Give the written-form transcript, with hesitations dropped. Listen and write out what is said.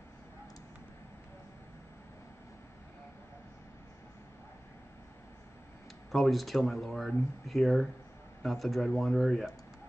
Probably just kill my Lord here, not the Dread Wanderer yet.